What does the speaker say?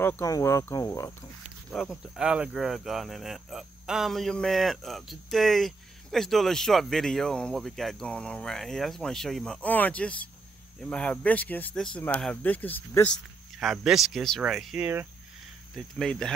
Welcome, welcome, welcome. Welcome to Allegra Gardening and Up. I'm your man Up. Today, let's do a little short video on what we got going on right here. I just want to show you my oranges and my hibiscus. This is my hibiscus right here. They made the